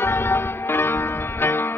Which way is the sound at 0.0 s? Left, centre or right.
Left.